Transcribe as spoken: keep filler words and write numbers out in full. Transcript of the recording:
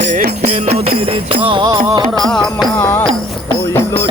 দেখে নদীর ঝড় আমার হইল।